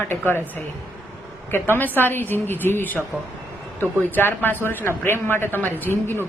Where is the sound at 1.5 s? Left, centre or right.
Left.